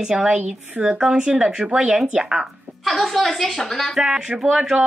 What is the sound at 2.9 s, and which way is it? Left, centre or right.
A woman's voice, centre.